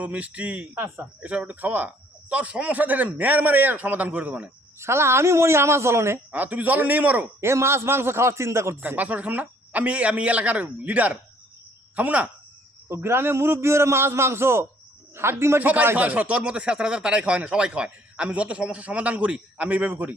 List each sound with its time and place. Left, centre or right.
0.0 s speech: centre
4.8 s a man's voice: right
6.3 s speech: right
7.4 s a man's voice: right
8.8 s speech: centre
12.9 s a man's voice: right
15.6 s speech: right